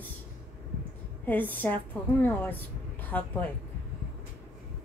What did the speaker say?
His cell phone was public.